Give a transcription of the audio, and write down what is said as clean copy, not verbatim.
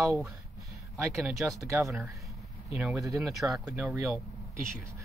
I can adjust the governor, you know, with it in the truck with no real issues.